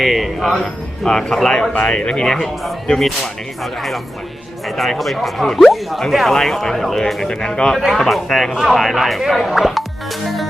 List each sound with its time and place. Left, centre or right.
0.0 s speech: centre
0.6 s a man's voice: centre
2.2 s a man's voice: centre
7.8 s speech: centre